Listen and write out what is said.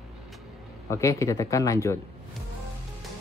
Oke, kita tekan lanjut.